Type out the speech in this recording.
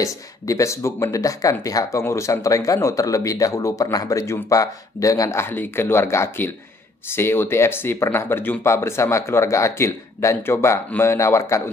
Di Facebook mendedahkan pihak pengurusan Terengganu terlebih dahulu pernah berjumpa dengan ahli keluarga Akil. CEO TFC pernah berjumpa bersama keluarga Akil dan cuba menawarkan.